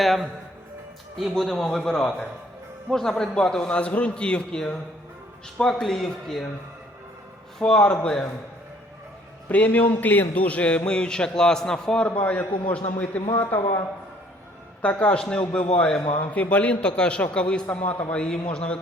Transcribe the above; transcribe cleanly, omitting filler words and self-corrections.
І будемо вибирати. Можна придбати у нас ґрунтівки, шпаклівки, фарби. Преміум Clean — дуже миюча класна фарба, яку можна мити матова. Така ж невбиваема. Амфіболін, така шовковиста матова, її можна використовувати.